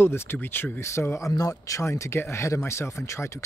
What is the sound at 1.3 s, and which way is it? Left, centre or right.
Speech, left.